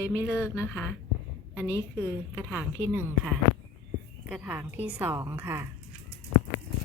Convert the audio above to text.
ไม่เลิกนะคะ อันนี้คือกระถางที่หนึ่งค่ะ กระถางที่สองค่ะ